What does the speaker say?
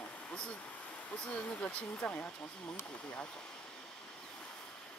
不是那个青藏亚种，是蒙古的亚种。